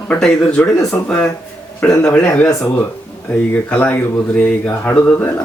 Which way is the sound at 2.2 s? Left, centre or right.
Centre.